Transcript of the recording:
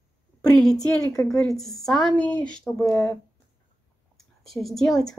Прилетели, как говорится, сами, чтобы все сделать.